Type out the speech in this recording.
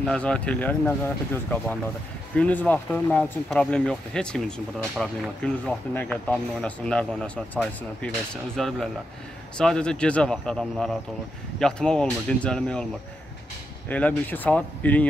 Nəzarət eləyərik, nəzarət də göz qabağındadır. Gündüz vaxtı mənim üçün problem yoxdur. Heç kimin üçün burada da problem yoxdur. Gündüz vaxtı nə qədər domino oynasın, nerdə oynasınlar, çay içsinlər, pivə içsinlər, özləri bilərlər. Sadəcə gecə vaxtı adam narahat olur. Yatmaq olmur, dincəlmək olmur. Elə bil ki, saat 1-in.